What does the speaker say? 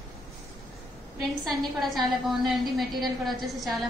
Prints అన్ని కూడా చాలా బాగున్నాయండి. మెటీరియల్ కూడా వచ్చేసి చాలా